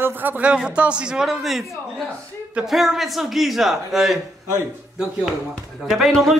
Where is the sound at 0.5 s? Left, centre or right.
Centre.